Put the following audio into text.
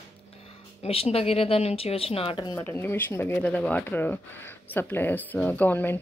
Machine Bhagiratha నుంచి వచ్చిన order అనమాట అండి. Mission Bhagiratha water suppliers government.